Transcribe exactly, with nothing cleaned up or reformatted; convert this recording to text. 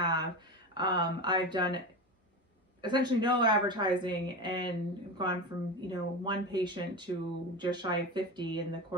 Have. Um, I've done essentially no advertising and gone from, you know, one patient to just shy of fifty in the course.